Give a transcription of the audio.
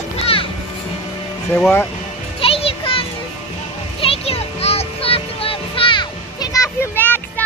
Say what? Take your costume outside. Take off your mask.